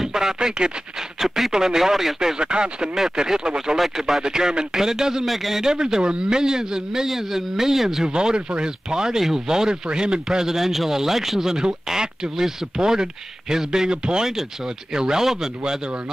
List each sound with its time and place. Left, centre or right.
0.0 s speech: centre
1.2 s a man's voice: centre
2.1 s a man's voice: centre
3.7 s a man's voice: centre
4.0 s a man's voice: centre
5.2 s a man's voice: centre
5.6 s a man's voice: centre
8.1 s a man's voice: right
10.5 s a man's voice: centre